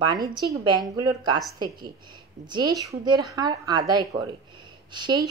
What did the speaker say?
বাণিজ্যিক ব্যাংকগুলোর কাছ থেকে যে সুদের হার আদায় করে সেই।